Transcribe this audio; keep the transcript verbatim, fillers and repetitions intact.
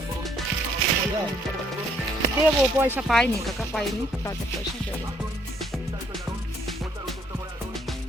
দেবো, পয়সা পাইনি কাকা, পাইনি, কাজের পয়সা দেবো।